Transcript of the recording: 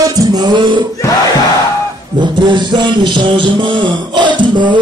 Timao, le président du changement, Timao.